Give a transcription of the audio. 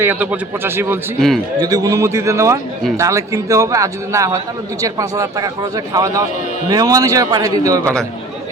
এত বলছি, 85 বলছি। যদি অনুমতিতে নেওয়া তাহলে কিনতে হবে, আর যদি না হয় তাহলে 2-4-5 হাজার টাকা খরচ হয়, খাওয়া দাওয়া মেহমান হিসেবে পাঠিয়ে দিতে হবে। পাঠায়।